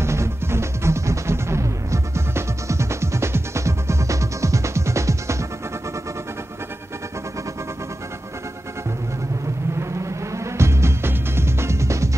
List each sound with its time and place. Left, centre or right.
0.0 s music: right
9.8 s music: right